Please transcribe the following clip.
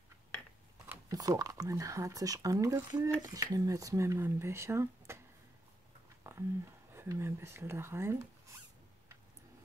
So, mein Harz ist angerührt. Ich nehme jetzt mir mal einen Becher und fülle mir ein bisschen da rein.